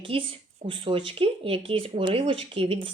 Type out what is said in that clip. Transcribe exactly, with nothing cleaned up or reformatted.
Якісь кусочки, якісь уривочки від.